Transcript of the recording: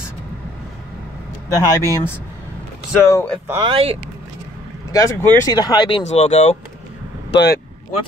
The high beams. So if you guys can clearly see the high beams logo, but once